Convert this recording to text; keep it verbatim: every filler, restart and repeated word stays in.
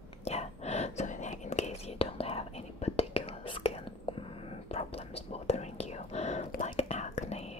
Yeah, so in, in case you don't have any particular skin mm, problems bothering you, like acne.